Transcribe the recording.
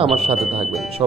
আমার সাথে থাকবেন।